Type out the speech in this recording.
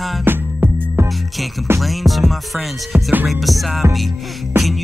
Can't complain to my friends, they're right beside me. Can you